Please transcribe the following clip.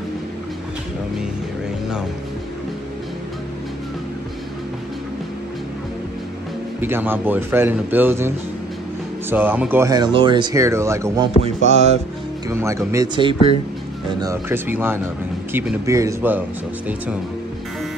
You know what I mean? You already know. We got my boy Fred in the building. So I'm gonna go ahead and lower his hair to like a 1.5, give him like a mid taper and a crispy lineup, and keeping the beard as well. So stay tuned.